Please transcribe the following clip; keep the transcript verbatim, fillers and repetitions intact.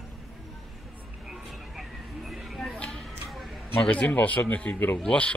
Магазин волшебных игрушек.